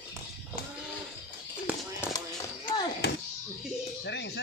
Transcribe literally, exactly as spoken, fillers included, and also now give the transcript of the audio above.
Sering.